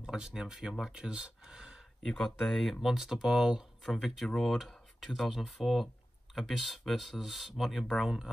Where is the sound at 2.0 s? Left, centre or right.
Centre.